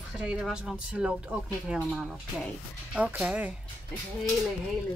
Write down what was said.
Gereden was, want ze loopt ook niet helemaal oké. Oké. Het is een hele, hele.